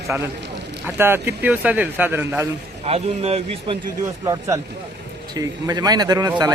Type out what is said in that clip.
चालेल. आता किती दिवस चालेल साधारणतः अजून? अजून 20-25 दिवस प्लॉट चालतील. ठीक, म्हणजे महिना धरूनच.